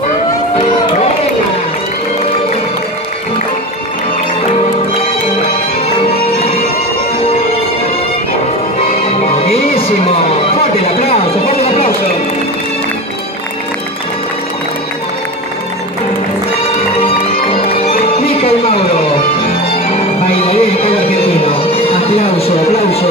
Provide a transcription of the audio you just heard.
Buena. Buenísimo. Fuerte el aplauso, fuerte el aplauso. Mica y Mauro, bailarines de tango argentino. Aplauso, aplauso.